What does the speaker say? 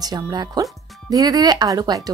আমরা এখন ধীরে ধীরে আরও কয়েকটা।